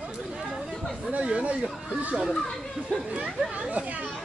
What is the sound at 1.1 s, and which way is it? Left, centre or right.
Chatter, right.